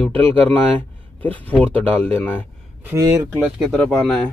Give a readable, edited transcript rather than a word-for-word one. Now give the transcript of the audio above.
Neutral करना है, फिर फोर्थ डाल देना है, फिर क्लच की तरफ आना है।